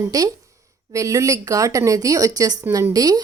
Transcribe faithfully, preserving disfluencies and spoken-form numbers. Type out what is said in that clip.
అంటే వెల్లుల్లి ఘాట్ అనేది వచ్చేస్తుందండి.